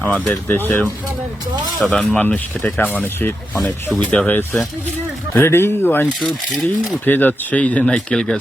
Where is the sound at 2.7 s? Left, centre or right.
Left.